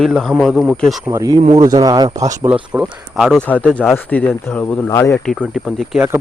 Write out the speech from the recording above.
ಅಹಮದ್, ಮುಖೇಶ್ ಕುಮಾರ್ ಈ ಮೂರು ಜನ ಫಾಸ್ಟ್ ಬೌಲರ್ಸ್ಗಳು ಆಡೋ ಸಾಧ್ಯತೆ ಜಾಸ್ತಿ ಇದೆ ಅಂತ ಹೇಳ್ಬೋದು ನಾಳೆಯ T20 ಪಂದ್ಯಕ್ಕೆ. ಯಾಕಪ್ಪ?